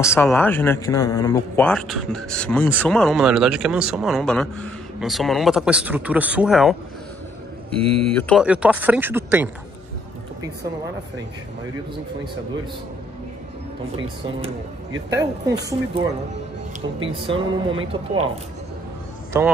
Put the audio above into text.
Nossa laje, né, aqui no meu quarto, Mansão Maromba, na verdade aqui é Mansão Maromba, né? Mansão Maromba tá com uma estrutura surreal. E eu tô à frente do tempo. Eu tô pensando lá na frente. A maioria dos influenciadores estão pensando no... E até o consumidor, né? Estão pensando no momento atual. Então,